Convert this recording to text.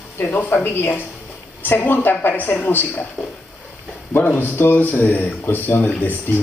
De dos familias se juntan para hacer música. Bueno, pues todo es cuestión del destino.